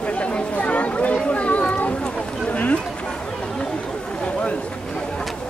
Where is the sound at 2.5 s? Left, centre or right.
Left.